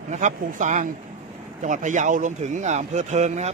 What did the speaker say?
นะครับภูซาง จังหวัดพะเยารวมถึงอำเภอเทิงนะครับ